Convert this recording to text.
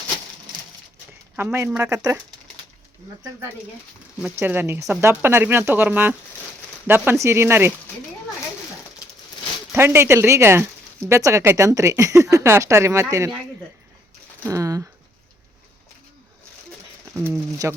ಅಮ್ಮ ಏನು ಮಾಡಕತ್ರ? ಮಚ್ಚರ್ದಾನಿಗೆ. ಸ್ವಲ್ಪ ದಪ್ಪನ ಅರ್ಬಿನ ತಗೋರಮ್ಮ, ದಪ್ಪನ ಸೀರಿನ ರೀ. ಥಂಡಿ ಐತಲ್ರಿ ಈಗ, ಬೆಚ್ಚಗಾಕೈತೆ ಅಂತ್ರಿ ಅಷ್ಟ ರೀ, ಮತ್ತೇನಿಲ್ಲ. ಹಾಂ, ಜಗ್.